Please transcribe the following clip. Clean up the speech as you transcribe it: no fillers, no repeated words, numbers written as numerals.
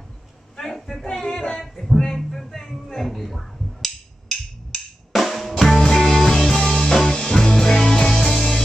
Kandila.